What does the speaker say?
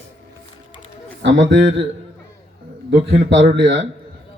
আমাদের দক্ষিণ পারুলিয়ায়।